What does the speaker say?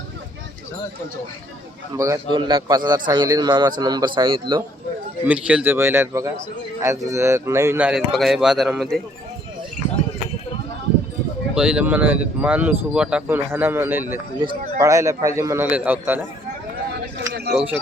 बघा, 2,05,000 सांगितले. मामाचा नंबर सांगितलो. मिरखेलचे बैल आहेत बघा. आज नवीन आलेत बघा या बाजारामध्ये. बैल म्हणाले माणूस उभा टाकून हाना म्हणाले, पळायला पाहिजे म्हणाले अवताला. बघू शकता.